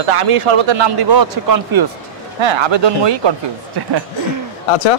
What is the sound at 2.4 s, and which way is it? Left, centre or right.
Speech, right.